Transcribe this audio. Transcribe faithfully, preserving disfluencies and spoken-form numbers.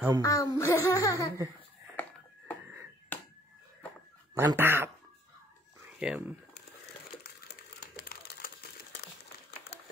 Am. Mantap. Yum.